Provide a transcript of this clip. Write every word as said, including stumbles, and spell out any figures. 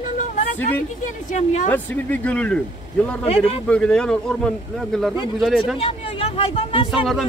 Sivil- Olarak tabii ki geleceğim ya. Ben sivil bir gönüllüyüm. Yıllardan beri bu bölgede yanan orman yangınlarına müdahale Benim içim eden yanıyor ya, hayvanlar insanlardan.